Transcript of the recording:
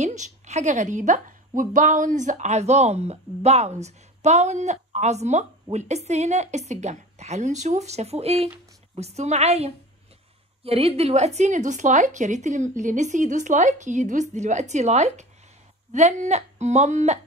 حاجة غريبة، و bones عظام، bones، bone عظمة، وال s هنا s الجمع. تعالوا نشوف شافوا إيه، بصوا معايا. يا ريت دلوقتي ندوس like، يا ريت اللي نسي يدوس like يدوس دلوقتي like. Then mom.